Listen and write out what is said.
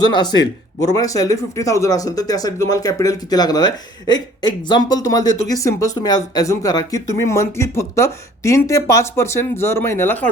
असेल, बरोबर आहे, सॅलरी 50,000 असेल तर त्यासाठी तुम्हाला कॅपिटल किती लागणार आहे? एक एक्झाम्पल तुम्हाला देतो की सिम्पल तुम्ही ॲझ्युम करा की तुम्ही मंथली फक्त 3 ते 5% जर महिन्याला काढू.